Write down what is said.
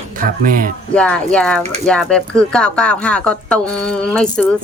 ครับแม่ อย่าแบบคือ995ก็ตรงไม่ซื้อ